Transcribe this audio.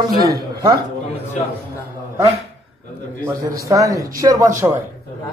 ها؟ ها؟ وزیرستان چیر بند شوی؟